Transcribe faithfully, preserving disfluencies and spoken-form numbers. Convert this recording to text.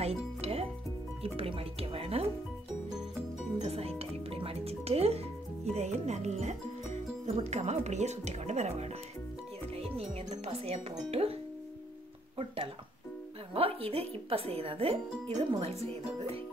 சைட்டை இப்படி மடிக்க வேணும். இந்த சைட்டை இப்படி மடிச்சிட்டு இதையும் நல்ல இறுக்கமாக அப்படியே சுற்றி கொண்டு வர வேணும். இதில் நீங்கள் இந்த பசையை போட்டு ஒட்டலாம். இது இப்போ செய்தது, இது முதல் செய்தது.